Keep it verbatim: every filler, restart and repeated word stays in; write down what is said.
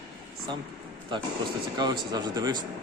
Сам так просто цікавився, завжди дивився.